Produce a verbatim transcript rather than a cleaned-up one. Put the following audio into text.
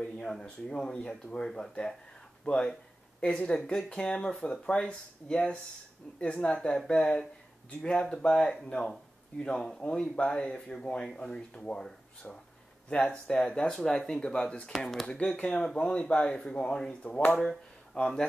On there, so you don't really have to worry about that. But is it a good camera for the price? Yes, it's not that bad. Do you have to buy it? No, you don't. Only buy it if you're going underneath the water. So that's that. That's what I think about this camera. It's a good camera, but only buy it if you're going underneath the water. Um, that's